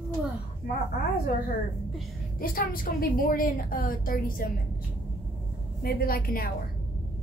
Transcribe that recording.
My eyes are hurting. This time it's gonna be more than 37 minutes. Maybe like an hour.